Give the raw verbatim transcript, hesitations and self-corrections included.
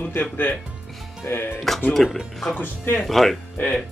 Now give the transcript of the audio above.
ムテープで、えー、ガムテープで隠して、はい。えー。